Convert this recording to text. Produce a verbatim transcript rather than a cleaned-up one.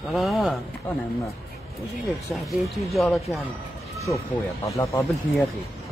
راه. نعم. واش بيك صاحبي وتجارة تاعنا؟ شوف خويا، طابلة طابلتي يا أخي.